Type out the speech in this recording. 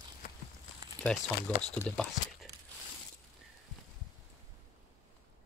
First one goes to the basket.